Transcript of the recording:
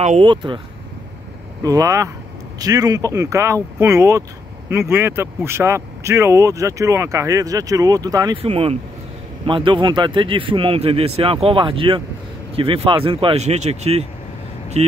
A outra lá, tira um carro, põe outro, não aguenta puxar, tira outro, já tirou uma carreta, já tirou outro, não tava nem filmando. Mas deu vontade até de filmar um trem desse, é uma covardia que vem fazendo com a gente aqui, que